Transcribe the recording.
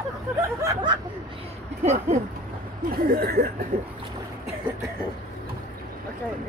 Okay.